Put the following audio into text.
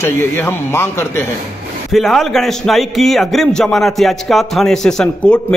चाहिए, ये हम मांग करते हैं। फिलहाल गणेश नाइक की अग्रिम जमानत याचिका थाने सेशन कोर्ट में।